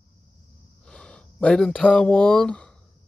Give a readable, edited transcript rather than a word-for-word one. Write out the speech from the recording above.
Made in Taiwan.